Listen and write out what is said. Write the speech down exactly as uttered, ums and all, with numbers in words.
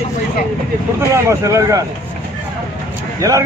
கொடுத்துடலாம் பாஸ் எல்லாருக்கும். எல்லாருக்கும்.